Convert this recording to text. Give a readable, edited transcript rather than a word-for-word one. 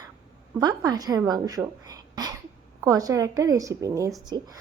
বা পাঁঠার মাংস কষার একটা রেসিপি নিয়ে এসেছি।